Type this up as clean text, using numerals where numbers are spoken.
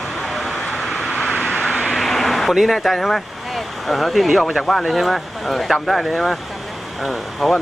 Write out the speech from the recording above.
คนนี้แน่ใจใช่ไหม ที่หนีออกมาจากบ้านเลยใช่ไหมจำได้เลยใช่ไหม เพราะว่า